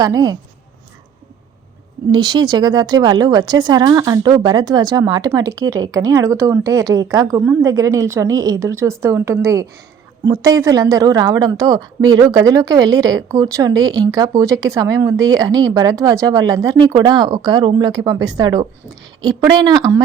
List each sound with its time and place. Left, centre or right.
0.0 s a woman's voice: centre
2.1 s a woman's voice: centre